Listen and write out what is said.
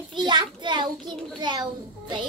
試下嚼見嚼俾。